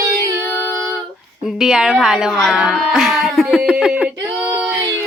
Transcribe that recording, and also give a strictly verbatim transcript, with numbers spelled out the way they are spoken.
Deer ভালো মা।